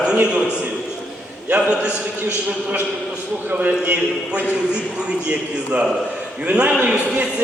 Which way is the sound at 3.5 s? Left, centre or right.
Right.